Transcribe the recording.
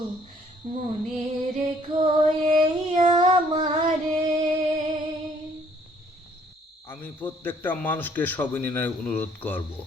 মনে রেখো এই আমারে। আমি প্রত্যেকটা মানুষকে সবিনয় অনুরোধ করব।